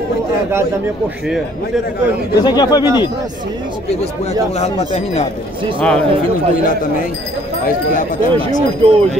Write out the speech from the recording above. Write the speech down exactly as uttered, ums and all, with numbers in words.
Gado na minha cocheira. Esse aqui já foi vendido. Esse boi aqui eu vou levar pra terminar. Sim, sim. Ah, eu vi nos boi lá também. Aí esse boi lá pra terminar. Os dois.